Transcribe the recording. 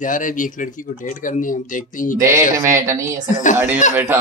जा रहा है अभी एक लड़की को डेट करने, हम देखते हैं। डेट में नहीं है, सिर्फ गाड़ी में बैठा।